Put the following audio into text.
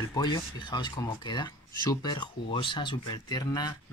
El pollo, fijaos cómo queda, súper jugosa, súper tierna.